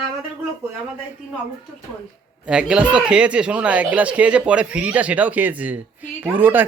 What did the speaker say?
আমাদের গুলো কই? আমাদের এই তিন অভুক্ত কই? এক গ্লাস তো খেয়েছে, শোনো না, এক গ্লাস খেয়েছে, পরে ফ্রিটা সেটাও খেয়েছে পুরোটা।